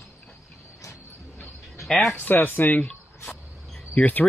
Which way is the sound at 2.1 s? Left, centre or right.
Left.